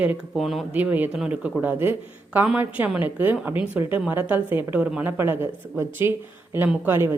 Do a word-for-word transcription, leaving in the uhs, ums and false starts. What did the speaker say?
அறைக்கு போகணும், தீபம் ஏற்றணும் இருக்கக்கூடாது. காமாட்சி அம்மனுக்கு அப்படின்னு சொல்லிட்டு மரத்தால் செய்யப்பட்ட ஒரு மணப்பலகை வச்சு இல்லை முக்காலி.